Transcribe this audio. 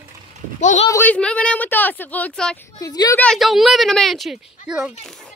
Well, Lovely's moving in with us, it looks like, because you guys don't live in a mansion. You're a...